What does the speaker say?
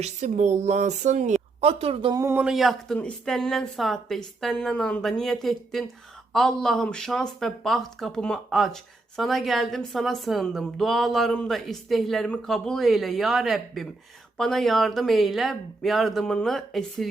Bollansın. Oturdun, mumunu yaktın, istenilen saatte, istenilen anda niyet ettin. Allah'ım şans ve baht kapımı aç. Sana geldim, sana sığındım. Dualarımda isteklerimi kabul eyle ya Rabbim. Bana yardım eyle, yardımını esirgeme.